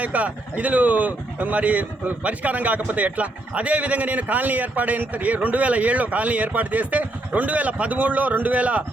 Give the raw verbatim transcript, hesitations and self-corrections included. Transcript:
యొక్క ఇదులు మరి పరిష్కారం కాకపోతే ఎట్లా? అదేవిధంగా నేను కాలనీ ఏర్పాటైన రెండు వేల ఏడులో కాలనీ ఏర్పాటు చేస్తే రెండు వేల పదమూడులో రెండు వేల.